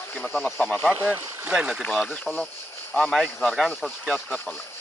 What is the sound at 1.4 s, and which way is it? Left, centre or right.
Speech, centre.